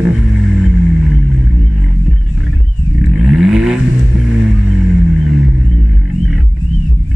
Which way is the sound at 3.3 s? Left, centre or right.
Centre.